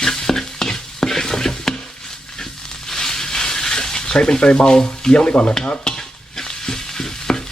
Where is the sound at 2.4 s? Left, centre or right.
Centre; by 5.6 s left.